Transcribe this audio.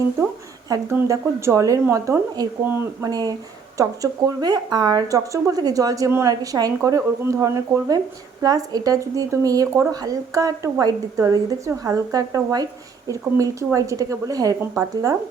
কিন্তু একদম দেখো জলের মতন এরকম মানে চকচক করবে। আর চকচক বলতে কি, জল যেমন আর কি শাইন করে ওরকম ধরনের করবে। প্লাস এটা যদি তুমি ইয়ে করো, হালকা একটা হোয়াইট দেখতে পারবে, দেখছো হালকা একটা হোয়াইট, এরকম মিল্কি হোয়াইট যেটাকে বলে, হ্যাঁ এরকম পাতলা।